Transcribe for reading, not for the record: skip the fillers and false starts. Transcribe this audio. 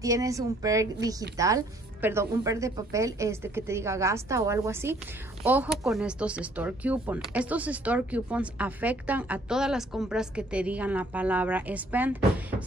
Tienes un perk digital, perdón, un perk de papel, que te diga gasta o algo así. Ojo con estos store coupons. Estos store coupons afectan a todas las compras que te digan la palabra spend.